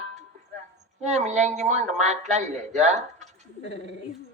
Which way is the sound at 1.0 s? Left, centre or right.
Right.